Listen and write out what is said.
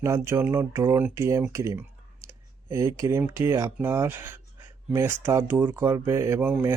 আপনার জন্য drone TM cream. এই ক্রিমটি আপনার মেস্তা দূর করবে এবং।